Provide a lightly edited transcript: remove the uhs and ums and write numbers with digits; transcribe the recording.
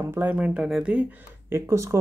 Employment అనేది ఎక్కువ scope.